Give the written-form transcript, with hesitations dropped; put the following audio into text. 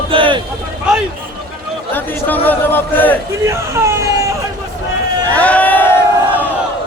আমার ভাই মরল কেন? জাতিসংঘ জবাব দে। দুনিয়ার মুসলিম।